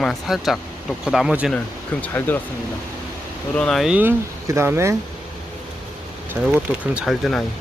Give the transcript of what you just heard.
살짝 그렇고 나머지는 금 잘 들었습니다. 요런 아이. 그 다음에 자, 요것도 금 잘 든 아이.